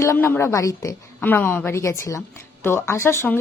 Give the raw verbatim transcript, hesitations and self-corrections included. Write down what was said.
ছিলাম না আমরা বাড়িতে, আমরা মামা বাড়ি গেছিলাম। তো আসার সঙ্গে।